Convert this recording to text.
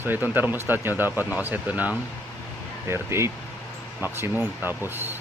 So itong thermostat nyo dapat nakaset to ng 38 maximum. Tapos